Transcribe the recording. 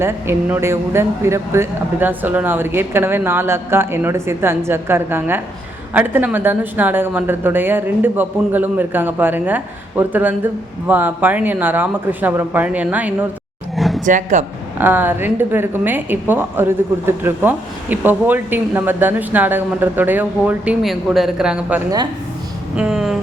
என்னுடைய உடன் பிறப்பு அப்படி தான் சொல்லணும். அவருக்கு ஏற்கனவே 4 அக்கா, என்னோட சேர்த்து 5 அக்கா இருக்காங்க. அடுத்து நம்ம தனுஷ் நாடக மன்றத்துடைய 2 பப்பூன்களும் இருக்காங்க பாருங்கள். ஒருத்தர் வந்து பழனி அண்ணா, ராமகிருஷ்ணாபுரம் பழனி அண்ணா, இன்னொருத்தர் ஜேக்கப். 2 பேருக்குமே இப்போது ஒரு இது கொடுத்துட்ருக்கோம். இப்போ ஹோல் டீம், நம்ம தனுஷ் நாடக மன்றத்துடைய ஹோல் டீம் என் கூட இருக்கிறாங்க பாருங்கள்.